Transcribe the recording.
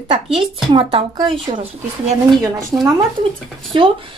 Так, есть моталка. Еще раз, вот если я на нее начну наматывать, все.